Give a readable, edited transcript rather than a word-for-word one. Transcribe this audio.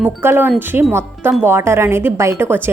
ముక్కలోంచి మొత్తం వాటర్ అనేది బయటకు వచ్చే.